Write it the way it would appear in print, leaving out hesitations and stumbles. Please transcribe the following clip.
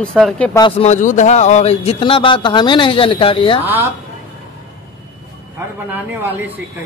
Sir के पास मौजूद है और जितना बात हमें नहीं जानकारी है। आप घर बनाने वाले से।